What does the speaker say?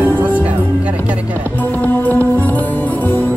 Let's go. Get it, get it, get it.